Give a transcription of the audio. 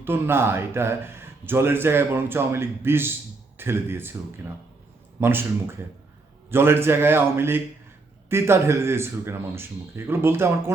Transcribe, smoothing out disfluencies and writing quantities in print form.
তো না, এটা জলের জায়গায় বরঞ্চ আওয়ামী লীগ বিষ ঢেলে দিয়েছিল কিনা মানুষের মুখে, জলের জায়গায় আওয়ামী লীগ তিতা ঢেলে দিয়েছিল কিনা মানুষের মুখে, এগুলো বলতে আমার কোনো